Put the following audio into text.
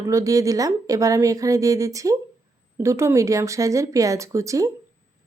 দিয়ে দিলাম। এবার আমি এখানে দিয়ে দিচ্ছি দুটো মিডিয়াম সাইজের পেঁয়াজ কুচি।